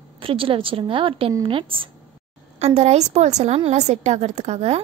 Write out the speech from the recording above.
ஃப்ரிட்ஜில் வச்சுருங்க ஒரு 10 மினிட்ஸ். அந்த ரைஸ் பால்ஸ் எல்லாம் நல்லா செட் ஆகிறதுக்காக.